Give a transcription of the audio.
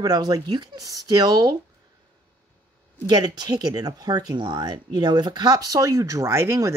But I was like, you can still get a ticket in a parking lot. You know, if a cop saw you driving with